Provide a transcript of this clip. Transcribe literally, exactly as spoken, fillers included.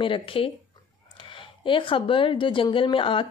में रखे। एक ख़बर जो जंगल में आग।